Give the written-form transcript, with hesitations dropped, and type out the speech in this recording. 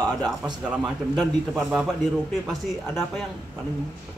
Ada apa segala macam. Dan di tempat Bapak di Rote pasti ada apa yang paling?